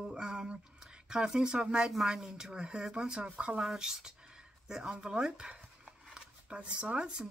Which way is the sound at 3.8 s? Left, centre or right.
Centre.